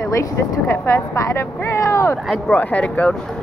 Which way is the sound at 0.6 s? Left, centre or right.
Left.